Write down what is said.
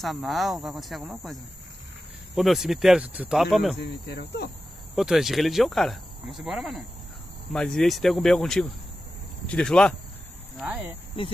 Mal, vai acontecer alguma coisa. Ô, meu, cemitério, tu topa, meu? Cemitério eu topo. Ô, tu é de religião, cara. Vamos embora, mano. Mas e aí se tem algum B.O. contigo? Te deixo lá? Ah, é.